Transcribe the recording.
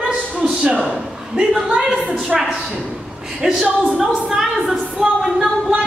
Minstrel show be the latest attraction. It shows no signs of slowing, no black.